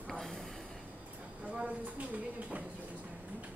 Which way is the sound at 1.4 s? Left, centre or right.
Centre.